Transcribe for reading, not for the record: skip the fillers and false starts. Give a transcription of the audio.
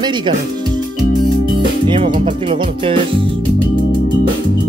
Americanos. Queríamos compartirlo con ustedes.